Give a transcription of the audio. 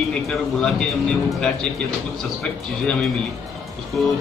Maker बुला के हमने वो फ्लैट चेक किया तो कुछ सस्पेक्ट चीज़ें हमें मिली। उसको।